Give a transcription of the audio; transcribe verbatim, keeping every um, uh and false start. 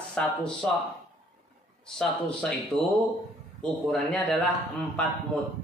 Satu so. Satu so itu ukurannya adalah empat mud.